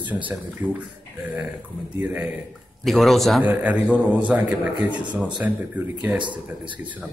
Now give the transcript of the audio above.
Sempre più, come dire, rigorosa? È rigorosa, anche perché ci sono sempre più richieste per l'iscrizione.